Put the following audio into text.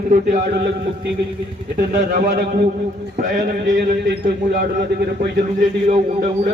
తోటి ఆడోళ్ళకు ముఖ్యంగా ఎటన్నా రవాణాకు ప్రయాణం చేయాలంటే ఇంతకుముందు ఆడోళ్ళ దగ్గర పైసలు ఉండేటిగా ఉండ కూడా.